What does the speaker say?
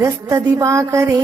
നിരസ്തദിവാകരേ.